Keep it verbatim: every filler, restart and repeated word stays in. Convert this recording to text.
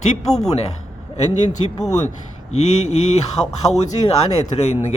뒷부분에, 엔진 뒷부분 이, 이 하우징 안에 들어있는 게.